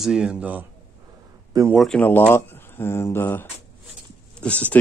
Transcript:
And been working a lot, and this is